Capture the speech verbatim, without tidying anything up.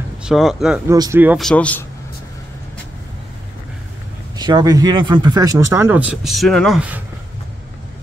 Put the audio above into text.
So that, those three officers shall be hearing from professional standards soon enough.